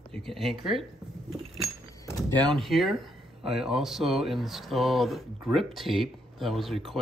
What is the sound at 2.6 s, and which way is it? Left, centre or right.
Speech, centre.